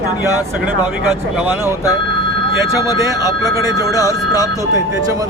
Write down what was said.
या सगळे भाविक आज रवाना होत आहे. याच्यामध्ये आपल्याकडे जेवढे अर्ज प्राप्त होते त्याच्यामध्ये.